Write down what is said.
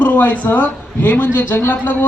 रोवायचं, हे म्हणजे जंगलातलं.